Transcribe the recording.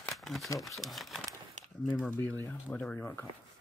Let's hope so. Memorabilia, whatever you want to call it.